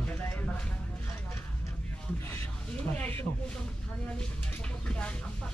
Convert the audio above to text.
Ini ay.